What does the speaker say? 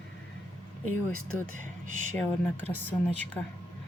І ось тут ще одна красунечка.